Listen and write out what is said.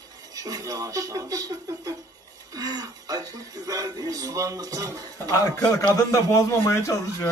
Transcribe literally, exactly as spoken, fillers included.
Şöyle yavaş yavaş. Ay çok güzel değil mi? Sulandıkça Kadın da bozmamaya çalışıyor.